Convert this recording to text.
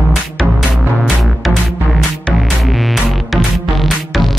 (no speech)